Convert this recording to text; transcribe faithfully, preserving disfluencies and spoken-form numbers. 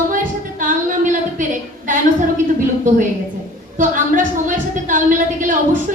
সময়ের সাথে তাল না মেলাতে পেরে ডাইনোসরও কিন্তু বিলুপ্ত হয়ে গেছে। তো আমরা সময়ের সাথে তাল মেলাতে গেলে অবশ্যই।